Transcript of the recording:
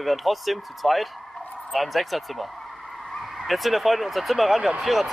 Wir werden trotzdem zu zweit in einem Sechserzimmer. Jetzt sind wir vorhin in unser Zimmer rein, wir haben ein Viererzimmer.